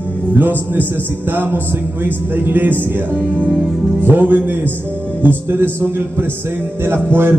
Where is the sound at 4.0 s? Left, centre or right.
Right.